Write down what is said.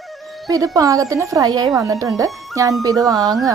അപ്പോൾ ഇത് പാകത്തിന് ഫ്രൈ ആയി വന്നിട്ടുണ്ട്. ഞാനിപ്പോൾ ഇത് വാങ്ങുകയാണ്.